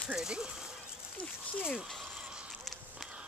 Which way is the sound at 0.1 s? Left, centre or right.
Centre.